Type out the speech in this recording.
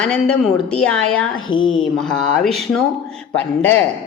ആനന്ദമൂർത്തിയായ ഹേ മഹാവിഷ്ണു, പണ്ട്